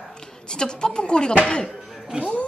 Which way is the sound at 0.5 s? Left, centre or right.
Left.